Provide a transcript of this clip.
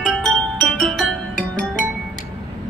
(no speech)